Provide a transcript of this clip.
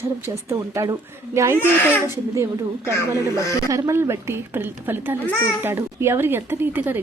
చేస్తూ ఉంటాడు. న్యాయదేవత అయిన శనిదేవుడు కర్మలను బట్టి ఫలితాలు ఇస్తూ ఉంటాడు. ఎవరు ఎంత నీతిగా